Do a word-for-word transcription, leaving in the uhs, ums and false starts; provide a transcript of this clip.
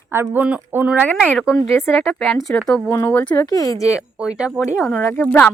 আর বনু অনুরাগের না এরকম ড্রেসের একটা প্যান্ট ছিল, তো বনু বলছিল কি যে ওইটা পরিয়ে অনুরাগকে ব্রাহ্মণ।